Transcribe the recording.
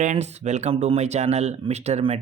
Friends, welcome to my channel Mister.